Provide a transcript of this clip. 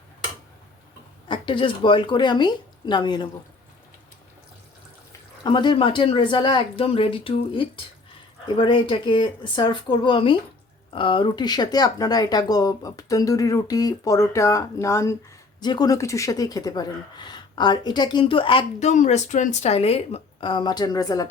একটা just boil করে আমি নামিয়ে নেব। আমাদের মাটন রেজালা একদম রেডি টু ইট। এবারে এটাকে সার্ভ করব আমি রুটির সাথে। আপনারা এটা তন্দুরি রুটি, পরোটা, নান, যে কোনো কিছুর সাথেই খেতে পারেন। আর এটা কিন্তু একদম রেস্টুরেন্ট স্টাইলে মাটন রেজালাটা।